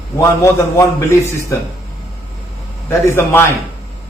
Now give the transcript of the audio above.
More than one belief system. That is the mind.